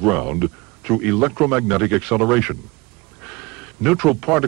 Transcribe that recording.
Ground through electromagnetic acceleration. Neutral particles.